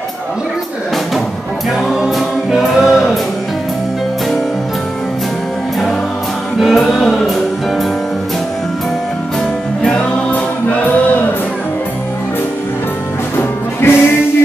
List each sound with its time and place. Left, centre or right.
1.9 s music: centre
6.6 s music: centre
13.4 s music: left